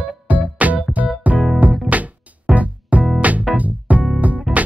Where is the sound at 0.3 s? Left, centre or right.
Right.